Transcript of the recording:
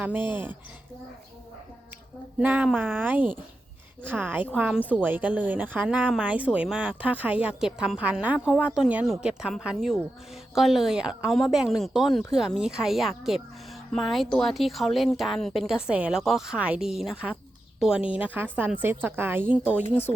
แม่ หน้าไม้ ขายความสวยกันเลยนะคะ หน้าไม้สวยมาก ถ้าใครอยากเก็บทำพันธุ์นะ เพราะว่าต้นนี้หนูเก็บทำพันธุ์อยู่ ก็เลยเอามาแบ่งหนึ่งต้นเผื่อมีใครอยากเก็บไม้ตัวที่เขาเล่นกันเป็นกระแสแล้วก็ขายดีนะคะ ตัวนี้นะคะ Sunset Sky ยิ่งโตยิ่งสวย